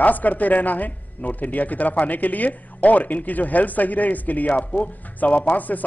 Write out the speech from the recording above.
प्रयास करते रहना है नॉर्थ इंडिया की तरफ आने के लिए, और इनकी जो हेल्थ सही रहे इसके लिए आपको 5:15 से।